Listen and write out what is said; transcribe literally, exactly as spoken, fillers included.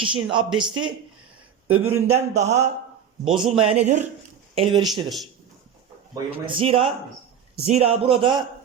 Kişinin abdesti öbüründen daha bozulmaya nedir? Elverişlidir. Bayılmaya Zira zira burada.